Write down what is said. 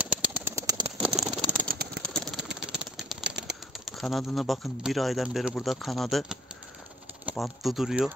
Kanadına bakın, bir aydan beri burada kanadı bantlı duruyor.